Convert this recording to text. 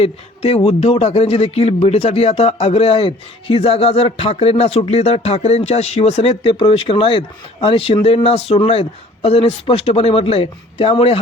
ते उद्धव ठाकरेंची देखील भेटीसाठी आता आग्रही आहेत. ही जागा जर ठाकरेंना सुटली तर ठाकरेंच्या शिवसेनेत ते प्रवेश करणार आहेत आणि शिंदेंना सोडणार आहेत, असं त्यांनी स्पष्टपणे म्हटलं आहे. त्यामुळे.